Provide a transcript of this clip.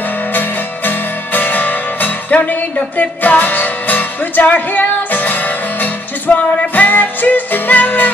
Don't need no flip-flops, boots or heels. Just want a pair of shoes to know.